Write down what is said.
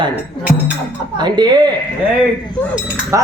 అని అంటే.